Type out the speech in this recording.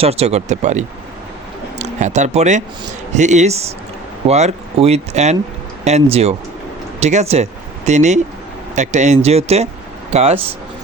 চর্চা করতে পারি। হ্যাঁ, তারপরে he is work with an NGO, ঠিক আছে, তিনি একটা এনজিওতে কাজ।